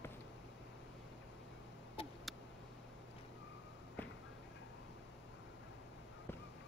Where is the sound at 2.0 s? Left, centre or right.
Centre.